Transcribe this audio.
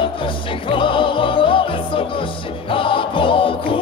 Wysokości, chwała na wysokości, a pokój.